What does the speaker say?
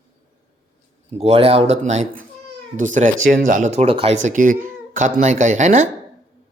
गोळ्या आवडत नाहीत. दुसऱ्या चेंज झालं थोडं खायचं की खात नाही काय, है ना?